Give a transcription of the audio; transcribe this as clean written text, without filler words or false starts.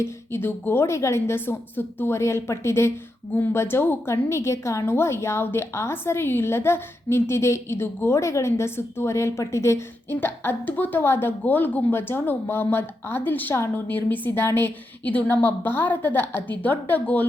ಇದು ಗೋಡೆಗಳಿಂದ ಸುತ್ತುವರಿಯಲ್ಪಟ್ಟಿದೆ. ಗುಂಬಜವು ಕಣ್ಣಿಗೆ ಕಾಣುವ ಯಾವುದೇ ಆಸರೆಯೂ ಇಲ್ಲದ ನಿಂತಿದೆ. ಇದು ಗೋಡೆಗಳಿಂದ ಸುತ್ತುವರಿಯಲ್ಪಟ್ಟಿದೆ. ಇಂಥ ಅದ್ಭುತವಾದ ಗೋಲ್ ಗುಂಬಜವನ್ನು ಮೊಹಮ್ಮದ್ ಆದಿಲ್ ಶಾನು ನಿರ್ಮಿಸಿದ್ದಾನೆ. ಇದು ನಮ್ಮ ಭಾರತದ ಅತಿ ದೊಡ್ಡ ಗೋಲ್.